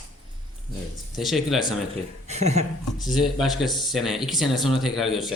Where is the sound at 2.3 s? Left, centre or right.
Right.